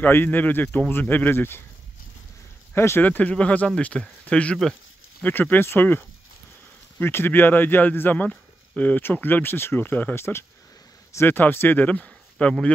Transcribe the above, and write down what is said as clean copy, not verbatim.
Ayıyı ne bilecek, domuzu ne bilecek. Her şeyden tecrübe kazandı işte. Tecrübe ve köpeğin soyu. Bu ikili bir araya geldiği zaman çok güzel bir şey çıkıyor ortaya arkadaşlar. Size tavsiye ederim. Ben bunu